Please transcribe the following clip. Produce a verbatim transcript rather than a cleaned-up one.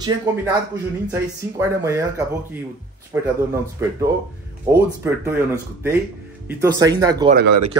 Tinha combinado com o Juninho de sair cinco horas da manhã, acabou que o despertador não despertou, ou despertou e eu não escutei. E tô saindo agora, galera. Aqui,